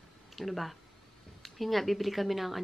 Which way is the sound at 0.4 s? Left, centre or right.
Centre.